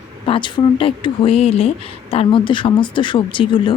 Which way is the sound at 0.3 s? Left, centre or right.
Centre.